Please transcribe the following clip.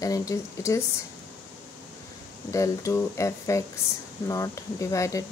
Then it is del 2 fx naught divided.